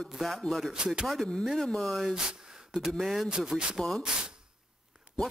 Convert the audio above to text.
That letter. So they try to minimize the demands of response. What